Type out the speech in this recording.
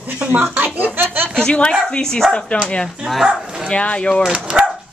Mine. Because you like fleecy stuff, don't you? Mine. Yeah, yours.